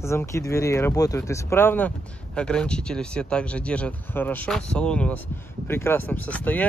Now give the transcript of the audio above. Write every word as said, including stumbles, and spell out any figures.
Замки дверей работают исправно. Ограничители все также держат хорошо. Салон у нас в прекрасном состоянии.